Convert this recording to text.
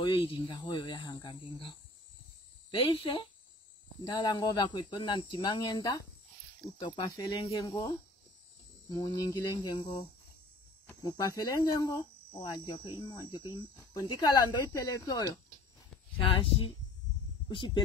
Oyo ili ngaho, oyo ya hanga nge ngaho. Paife onda hala ngoo vakwetu omunamutimanghenda u to kwafele nge ngoo, mu ningile nge ngoo, mu kwafele nge ngoo, owa dja koima, owa dja koima, opo ndi ka lande oipeleki oyo, shaashi.